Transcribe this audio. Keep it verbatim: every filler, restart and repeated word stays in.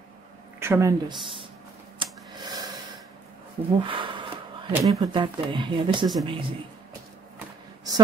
Tremendous. Oof. Let me put that there. Yeah, this is amazing. So.